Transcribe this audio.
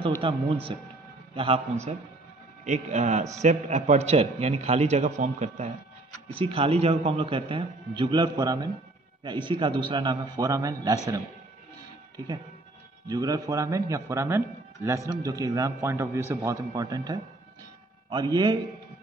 होता है moon shaped या half moon shaped, एक शेप्ड अपर्चर यानी खाली जगह फॉर्म करता है। इसी खाली जगह को हम लोग कहते हैं जुगुलर फोरामेन, या इसी का दूसरा नाम है फोरामेन लैसरम। ठीक है, जुगुलर फोरामेन या फोरामेन लैसरम, जो कि exam point of view से बहुत इंपॉर्टेंट है। और ये